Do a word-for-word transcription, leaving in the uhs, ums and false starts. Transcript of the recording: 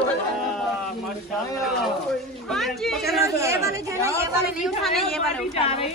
चलो ये वाले जो है ना, ये वाले नहीं उठाने, ये वाले उठा।